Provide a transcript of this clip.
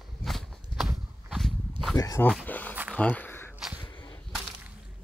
Xong. Hả?